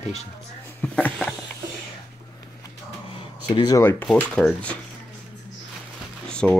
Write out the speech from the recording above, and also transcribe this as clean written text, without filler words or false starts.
Patience. So these are like postcards. So.